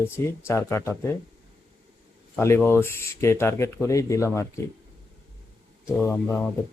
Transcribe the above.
দিয়েছি 4 কাটাতে, কালীবাউসকে টার্গেট করেই দিলাম আর কি। তো আমরা আমাদের